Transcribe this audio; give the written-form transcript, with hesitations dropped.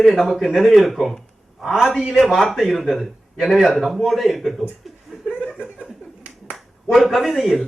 நமக்கு நினைவிருக்கும். ஆதியிலே வார்த்தை இருந்தது, எனவே அது நம்மோடே இருக்கட்டும். ஒரு கவிதையில்.